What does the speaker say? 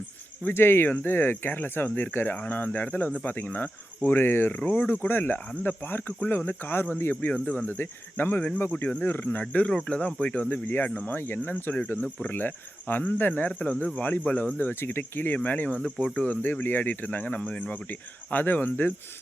விஜய் வந்து கேர்லெஸ்ஸாக வந்து இருக்கார். ஆனால் அந்த இடத்துல வந்து பார்த்திங்கன்னா ஒரு ரோடு கூட இல்லை. அந்த பார்க்குக்குள்ளே வந்து கார் வந்து எப்படி வந்து வந்தது? நம்ம வெண்பாக்குட்டி வந்து நடு ரோட்டில் தான் போயிட்டு வந்து விளையாடணுமா என்னன்னு சொல்லிட்டு வந்து புரியல. அந்த நேரத்தில் வந்து வாலிபாலை வந்து வச்சுக்கிட்டு கீழே மேலேயும் வந்து போட்டு வந்து விளையாடிட்டு இருந்தாங்க நம்ம வெண்பாக்குட்டி. அதை வந்து.